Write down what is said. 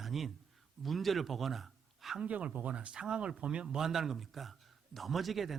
아닌 문제를 보거나 환경을 보거나 상황을 보면 뭐 한다는 겁니까? 넘어지게 된다.